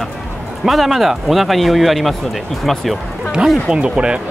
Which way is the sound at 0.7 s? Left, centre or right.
Centre.